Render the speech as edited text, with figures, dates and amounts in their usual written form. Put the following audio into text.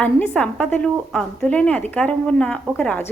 అన్ని సంపదలు, అంతులేని అధికారం ఉన్న ఒక రాజు.